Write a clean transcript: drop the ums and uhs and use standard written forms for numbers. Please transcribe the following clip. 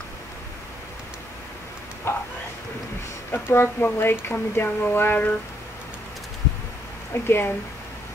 I broke my leg coming down the ladder. Again.